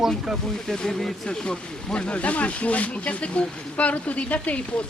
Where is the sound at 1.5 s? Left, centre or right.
Left.